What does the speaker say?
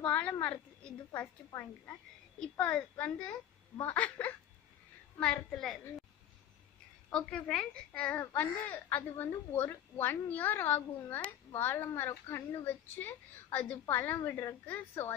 வாழை மரத்து இது ஃபஸ்ட்டு பாயிண்ட்ல. இப்போ வந்து வாழை மரத்தில் ஓகே ஃப்ரெண்ட், வந்து அது வந்து ஒரு 1 இயர் ஆகுங்க வாழை மரம் கன்று வச்சு அது பழம் விடுறதுக்கு. ஸோ.